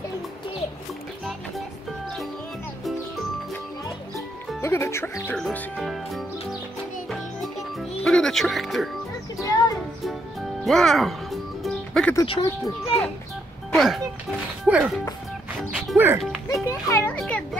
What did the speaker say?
Look at the tractor, Lucy. Look at the tractor. Wow. Look at the tractor. Where? Where? Where? Look at that. Look at